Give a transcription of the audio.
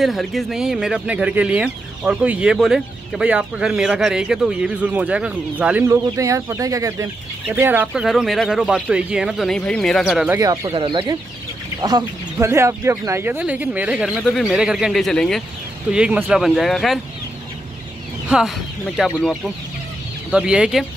हरगिज़ नहीं है, मेरे अपने घर के लिए हैं। और कोई ये बोले कि भाई आपका घर मेरा घर एक है तो ये भी जुल्म हो जाएगा। जालिम लोग होते हैं यार, पता है क्या कहते हैं, कहते हैं यार आपका घर हो मेरा घर हो बात तो एक ही है ना। तो नहीं भाई, मेरा घर अलग है, आपका घर अलग है। आप भले आपकी अपनाइए तो, लेकिन मेरे घर में तो फिर मेरे घर के अंडे चलेंगे, तो ये एक मसला बन जाएगा। खैर हाँ, मैं क्या बोलूँ आपको, तो अब ये है कि।